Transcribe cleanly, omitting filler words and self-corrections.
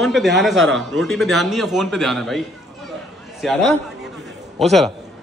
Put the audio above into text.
Phone पे ध्यान है सारा, रोटी पे ध्यान नहीं है, फोन पे ध्यान है भाई। सियारा, ओ सियारा।